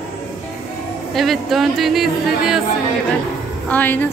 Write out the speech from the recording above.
Evet, döndüğünü hissediyorsun gibi. Ayna.